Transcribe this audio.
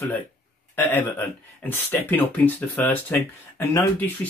at Everton and stepping up into the first team. And no disrespect.